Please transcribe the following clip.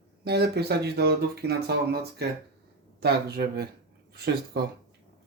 Najlepiej wsadzić do lodówki na całą nockę, tak żeby wszystko.